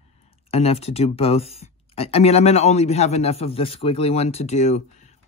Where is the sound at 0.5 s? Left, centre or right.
Centre.